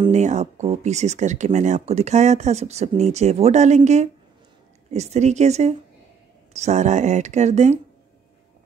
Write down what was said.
हमने आपको पीसेस करके मैंने आपको दिखाया था, सब सब नीचे वो डालेंगे। इस तरीके से सारा ऐड कर दें।